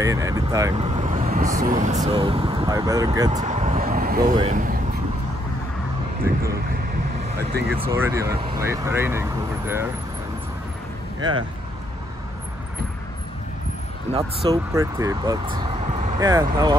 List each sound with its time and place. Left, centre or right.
0.0 s speech: centre
3.3 s vehicle: right
4.3 s speech: right
7.8 s speech: centre
11.1 s speech: centre
14.1 s speech: centre